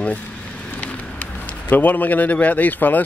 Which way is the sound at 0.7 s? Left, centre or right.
Left.